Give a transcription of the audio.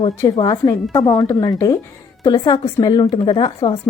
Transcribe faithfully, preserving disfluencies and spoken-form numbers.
వచ్చే వాసన ఎంత బాగుంటుందంటే తులసాకు స్మెల్ ఉంటుంది కదా, సో ఆ.